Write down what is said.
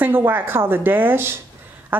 Single wide collar dash. I